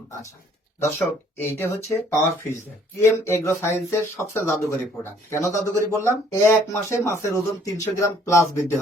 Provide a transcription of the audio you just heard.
আচ্ছা দর্শক, এইটা হচ্ছে পাওয়ার fish TM agro সায়েন্সের সবচেয়ে জাদুকরী প্রোডাক্ট। কেন জাদুকরী বললাম? এক মাসে মাছের ওজন 300 গ্রাম প্লাস বৃদ্ধি।